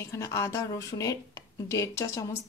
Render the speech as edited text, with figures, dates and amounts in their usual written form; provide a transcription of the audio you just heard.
এখানে আদা রসুনের 1.5 চা চামচ।